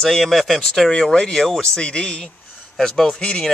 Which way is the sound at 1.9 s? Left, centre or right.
Left.